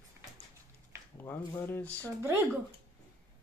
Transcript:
Ο Άλβαρες. Ροντρίγκο.